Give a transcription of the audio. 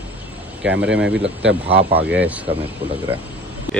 कैमरे में भी लगता है भाप आ गया है इसका, मेरे को लग रहा है।